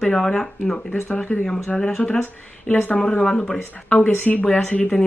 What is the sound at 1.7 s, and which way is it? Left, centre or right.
Speech, centre.